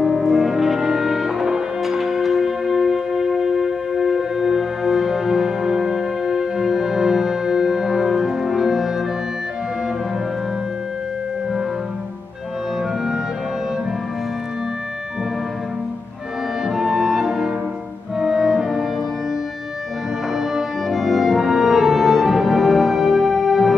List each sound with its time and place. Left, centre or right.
0.0 s brass instrument: centre
16.6 s music: centre
20.3 s music: centre